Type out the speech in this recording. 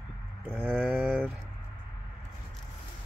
Bad.